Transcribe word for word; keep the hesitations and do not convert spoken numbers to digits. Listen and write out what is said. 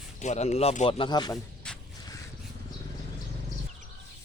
กวาดอันรอบโบสถ์นะครับอัน